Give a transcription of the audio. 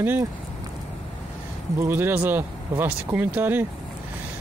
Благодаря за вашите коментари.